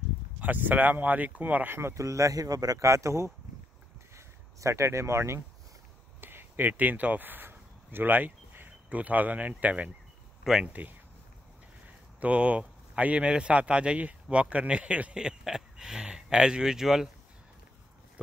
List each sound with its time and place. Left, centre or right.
0.4 s speech: right
2.0 s speech: right
4.6 s speech: right
6.2 s speech: right
12.2 s speech: right